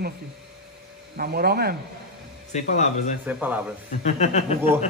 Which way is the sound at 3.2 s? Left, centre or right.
Centre.